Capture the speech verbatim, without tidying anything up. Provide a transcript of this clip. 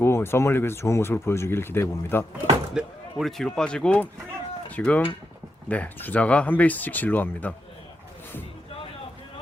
서머리그에서 좋은 모습을 보여주기를 기대해 봅니다. 네, 볼이 뒤로 빠지고 지금 네, 주자가 한 베이스씩 진루합니다.